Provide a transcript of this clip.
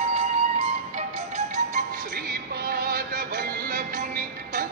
శ్రీపాదవల్లభుని.